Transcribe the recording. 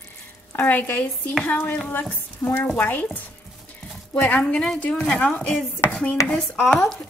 Alright guys, see how it looks more white? What I'm gonna do now is clean this off.